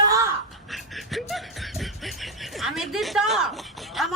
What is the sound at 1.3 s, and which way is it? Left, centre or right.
Speech, centre.